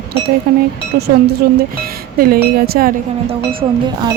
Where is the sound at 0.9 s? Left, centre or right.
Right.